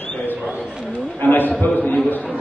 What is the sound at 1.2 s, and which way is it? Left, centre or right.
Speech, left.